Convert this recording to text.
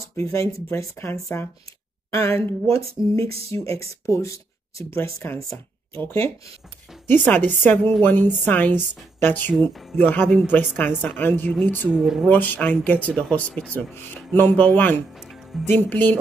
To prevent breast cancer and what makes you exposed to breast cancer. Okay, these are the 7 warning signs that you're having breast cancer and you need to rush and get to the hospital. Number 1, dimpling.